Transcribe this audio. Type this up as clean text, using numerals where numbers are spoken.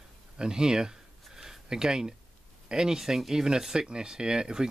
And here again, anything, even a thickness here, if we